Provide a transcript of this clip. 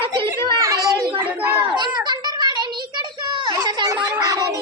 చిలిపివాడే నీ కొడుకు. ఎంత తొందరవాడే నీ కొడుకు. ఎంత తొందరవాడే.